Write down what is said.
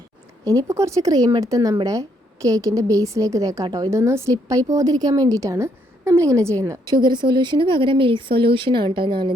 ഇനിയിപ്പോൾ കുറച്ച് ക്രീം എടുത്ത് നമ്മുടെ കേക്കിന്റെ ബേസിലേക്ക് തേക്കാം കേട്ടോ. ഇതൊന്ന് സ്ലിപ്പായി പോകാതിരിക്കാൻ വേണ്ടിയിട്ടാണ് നമ്മളിങ്ങനെ ചെയ്യുന്നത്. ഷുഗർ സൊല്യൂഷന് പകരം മിൽക്ക് സൊല്യൂഷനാണ് കേട്ടോ ഞാൻ.